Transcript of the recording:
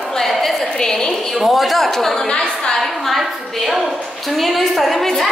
Komplete za trening i obučeš bukvalno najstariju majicu belu. To nije najstarija majica.